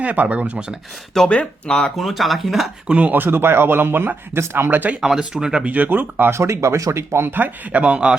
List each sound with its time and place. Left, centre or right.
0.0 s speech: right
1.3 s speech: left
2.0 s speech: centre
2.9 s speech: right
3.2 s speech: right
4.7 s speech: right
4.9 s speech: centre
5.7 s speech: right
6.4 s speech: right
7.3 s speech: right